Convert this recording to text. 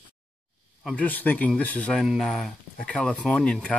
I'm just thinking this is a Californian car.